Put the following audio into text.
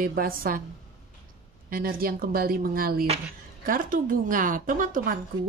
Kebebasan, energi yang kembali mengalir. Kartu bunga, teman-temanku.